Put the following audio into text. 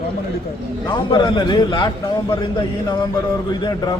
November ಅಲ್ಲ ರೀ, last November ಇಂದ ಈ ನವೆಂಬರ್ ವರೆಗೂ ಇದೇ ಡ್ರಾಮಾ.